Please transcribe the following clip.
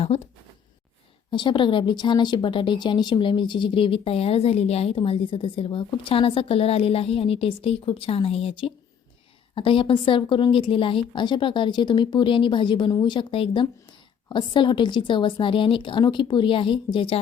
आहोत. अशा प्रकारे आपली छान अशी बटाट्याची आणि शिमला मिरचीची ग्रेव्ही तयार झालेली आहे. तुम्हाला दिसत असेल बघा, खूप छान असा कलर आलेला आहे आणि टेस्टही खूप छान आहे याची. आता हे आपण सर्व करून घेतलेलं आहे. अशा प्रकारचे तुम्ही पुरी आणि भाजी बनवू शकता. एकदम अस्सल हॉटेलची चव असणारी आणि एक अनोखी पुरी आहे ज्याच्या.